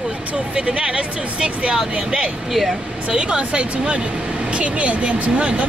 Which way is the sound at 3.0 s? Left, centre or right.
Right.